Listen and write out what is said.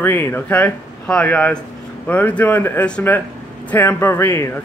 Okay? Hi guys, we're doing the instrument tambourine.